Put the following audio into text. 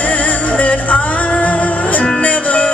That I never.